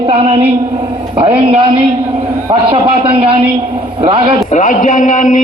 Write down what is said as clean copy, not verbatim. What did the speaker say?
తానని భయం గాని పక్షపాతం గాని రాజ్యాంగాన్ని.